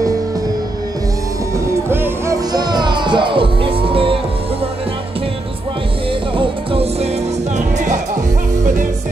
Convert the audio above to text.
Bay Area. It's clear, we're burning out the candles right here. The overdose Santa's not here. Hot for them.